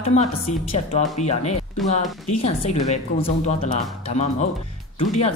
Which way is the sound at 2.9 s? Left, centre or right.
Left.